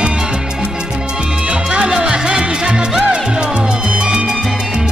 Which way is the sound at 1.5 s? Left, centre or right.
Right.